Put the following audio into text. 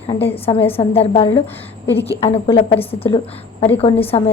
అంటే సమయ సందర్భాలలో వీరికి అనుకూల పరిస్థితులు, మరికొన్ని సమయ.